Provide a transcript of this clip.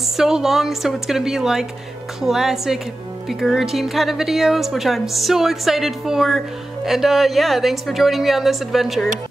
So long, so it's gonna be like classic Beguru Team kind of videos, which I'm so excited for. And yeah, thanks for joining me on this adventure.